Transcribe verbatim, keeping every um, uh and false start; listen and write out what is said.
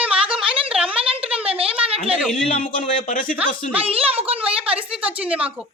మేము ఆగం. ఆయన రమ్మని అంటున్నాం, మేము ఏమనట్లేదు. అందరూ ఇల్లు అమ్ముకొని పోయే పరిస్థితికి వస్తుంది. మా ఇల్లు అమ్ముకొని పోయే పరిస్థితి వచ్చింది మాకు.